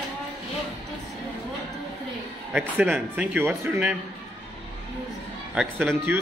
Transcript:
1 2 1 2 3. Excellent. Thank you. What's your name? Excellent. You.